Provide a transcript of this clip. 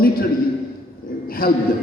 Monetarily help them.